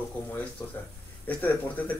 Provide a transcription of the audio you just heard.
Como esto, o sea, este deporte es de